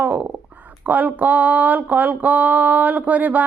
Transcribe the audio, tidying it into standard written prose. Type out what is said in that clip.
কলকল কলকল করে।